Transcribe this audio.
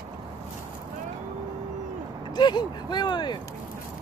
Dang! Wait, wait, wait.